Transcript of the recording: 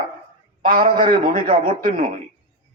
পাহারাদারের ভূমিকা অবতীর্ণ হই।